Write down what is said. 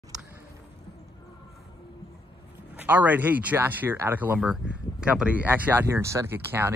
All right, hey, Josh here, Attica Lumber Company, actually out here in Seneca County.